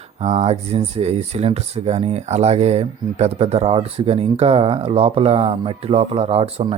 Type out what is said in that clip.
Oxygen cylinders కానీ, అలాగే పెద్ద పెద్ద రాడ్స్ కానీ, ఇంకా లోపల మట్టి లోపల రాడ్స్ ఉన్నాయి.